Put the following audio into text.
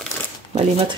Maar